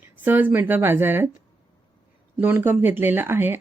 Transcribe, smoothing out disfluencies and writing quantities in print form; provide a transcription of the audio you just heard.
सहज मिळतं बाजारात. 2 कप घेतलेला आहे.